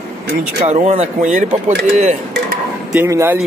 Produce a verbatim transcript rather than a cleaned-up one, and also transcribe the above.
Indo de carona com ele pra poder terminar ali.